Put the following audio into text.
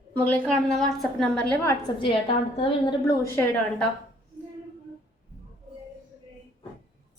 മുകളിൽ കാണുന്ന വാട്സപ്പ് നമ്പറിൽ വാട്സപ്പ് ചെയ്യാം കേട്ടോ. അടുത്തത് വരുന്നൊരു ബ്ലൂ ഷെയ്ഡാണ് കേട്ടോ.